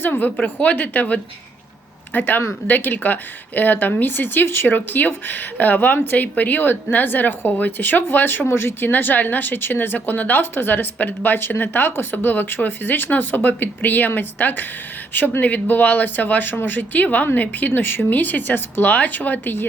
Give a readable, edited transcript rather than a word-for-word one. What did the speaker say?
Ви приходите, ви там декілька там місяців чи років вам цей період не зараховується. Що б в вашому житті, на жаль, наше чинне законодавство зараз передбачене так, особливо якщо ви фізична особа-підприємець, так, щоб не відбувалося в вашому житті, вам необхідно щомісяця сплачувати.